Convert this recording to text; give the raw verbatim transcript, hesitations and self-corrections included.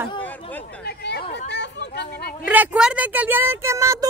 Recuerden que el día del quemado.